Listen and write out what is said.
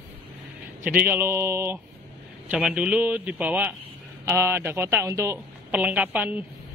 Jadi kalau zaman dulu dibawa ada kotak untuk perlengkapan.